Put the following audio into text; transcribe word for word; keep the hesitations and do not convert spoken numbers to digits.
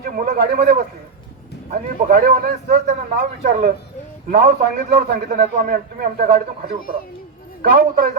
मुलं गाडीमध्ये बसली आणि गाडीवाल्याने सहज त्यांना नाव विचारलं. नाव सांगितल्यावर सांगितलं नाही, आम्ही तुम्ही आमच्या गाडीतून खाली उतरा. का उतरायचं?